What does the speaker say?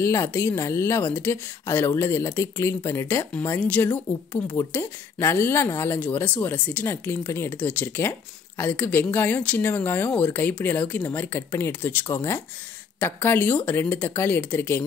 எல்லாத்தையும் நல்லா வந்துட்டு அதில் உள்ளது எல்லாத்தையும் க்ளீன் பண்ணிவிட்டு மஞ்சளும் உப்பும் போட்டு நல்லா 4-5 உரசு உரசிட்டு நான் க்ளீன் பண்ணி எடுத்து வச்சுருக்கேன். அதுக்கு வெங்காயம், சின்ன வெங்காயம் ஒரு கைப்பிடி அளவுக்கு இந்த மாதிரி கட் பண்ணி எடுத்து வச்சுக்கோங்க. தக்காளியும் 2 தக்காளி எடுத்திருக்கேங்க.